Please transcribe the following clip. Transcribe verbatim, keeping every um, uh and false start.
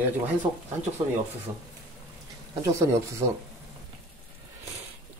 지금 한손, 한쪽 손이 없어서. 한쪽 손이 없어서.